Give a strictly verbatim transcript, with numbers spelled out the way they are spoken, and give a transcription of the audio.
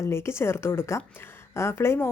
അതിലേക്ക് ചേർത്ത് കൊടുക്കാം. ഫ്ലെയിം.